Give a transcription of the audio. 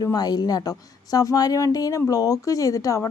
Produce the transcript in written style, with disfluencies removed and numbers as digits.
ഒരു മയിലിനാട്ടോ. Safari വണ്ടീനെ block ചെയ്തിട്ട് അവിടെ.